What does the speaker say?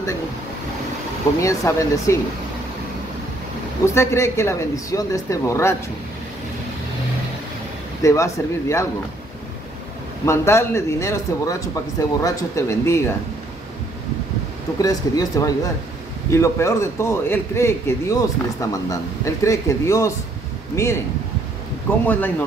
Comienza a bendecirlo. ¿Usted cree que la bendición de este borracho te va a servir de algo? Mandarle dinero a este borracho para que este borracho te bendiga. ¿Tú crees que Dios te va a ayudar? Y lo peor de todo, él cree que Dios le está mandando. Él cree que Dios, miren, cómo es la ignorancia.